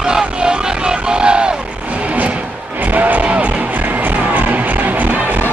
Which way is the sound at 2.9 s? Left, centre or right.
Right.